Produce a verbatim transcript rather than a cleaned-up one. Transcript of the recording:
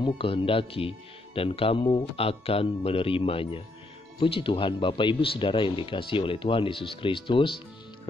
Kehendaki dan kamu akan menerimanya. Puji Tuhan, Bapak Ibu Saudara yang dikasihi oleh Tuhan Yesus Kristus.